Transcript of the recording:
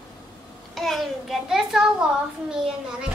And get this all off me, and then I